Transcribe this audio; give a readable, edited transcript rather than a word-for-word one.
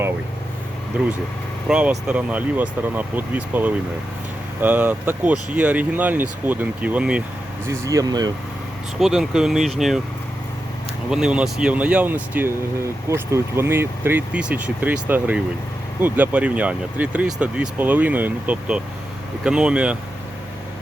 Правий. Друзі, права сторона, ліва сторона по 2,5. Також є оригінальні сходинки, вони зі з'ємною сходинкою нижньою. Вони у нас є в наявності, коштують вони 3300 гривень. Ну, для порівняння 3300, 2,5, ну, тобто економія.